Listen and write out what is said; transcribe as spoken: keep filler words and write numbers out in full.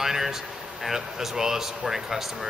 Designers, and as well as supporting customers.